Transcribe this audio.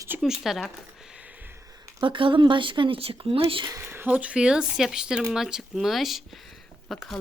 Küçük müşterak. Bakalım başka ne çıkmış? Hot Wheels yapıştırma çıkmış. Bakalım.